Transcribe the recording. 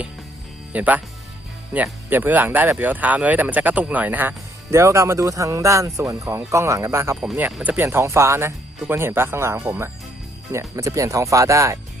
เห็นปะ เนี่ยเปลี่ยนพื้นหลังได้แบบเรียลไทม์เลยแต่มันจะกระตุกหน่อยนะฮะเดี๋ยวเรามาดูทางด้านส่วนของกล้องหลังกันบ้างครับผมเนี่ยมันจะเปลี่ยนท้องฟ้านะทุกคนเห็นปะข้างหลังผมอะ เนี่ยมันจะเปลี่ยนท้องฟ้าได้